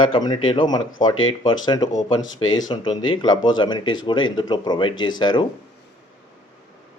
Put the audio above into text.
కమ్యూనిటీలో మనకు 48% open space ఉంటుంది. Club house amenities కూడా ఇందులో ప్రొవైడ్ చేశారు.